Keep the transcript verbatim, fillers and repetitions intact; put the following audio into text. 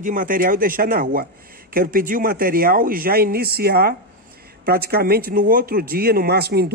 Material e deixar na rua. Quero pedir o material e já iniciar praticamente no outro dia, no máximo em